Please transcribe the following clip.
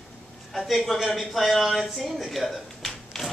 I think we're going to be playing on a team together.